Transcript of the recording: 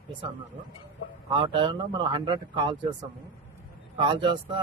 చెప్పేసి అన్నారు. ఆ టైంలో మనం 100 కాల్ చేస్తాము. కాల్ చేస్తే.